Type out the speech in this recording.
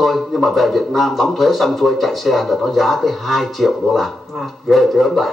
Thôi, nhưng mà về Việt Nam đóng thuế xong xuôi chạy xe là nó giá tới 2 triệu đô la. Ghê chưa vậy.